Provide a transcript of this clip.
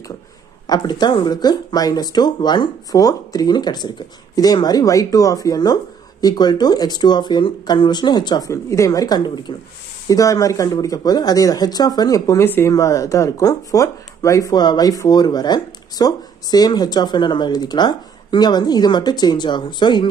அப்படித்தான் உங்களுக்கு -2 1 4 3ன்னு கிடச்சிருக்கு. இதே மாதிரி y2 of என்னும் equal to x2 of n convolution h of n இதே மாதிரி கண்டுபிடிக்கணும். இதே மாதிரி கண்டுபிடிக்க போது அதே தான் H of n எப்பவுமே சேமாக தான் இருக்கும் for y4 வர. So same H of n நம்ம எழுதிக்கலாம். இங்கே வந்து இது மட்டும் சேஞ்ச் ஆகும். ஸோ.